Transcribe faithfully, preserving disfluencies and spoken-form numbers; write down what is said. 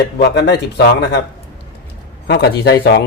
บวกกันได้ สิบสอง นะครับ เท่ากับที่ใส่สอง